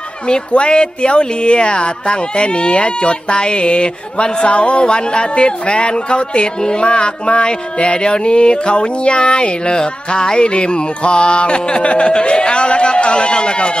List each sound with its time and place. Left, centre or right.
0.5 s speech: left
11.8 s speech: left
12.1 s speech: left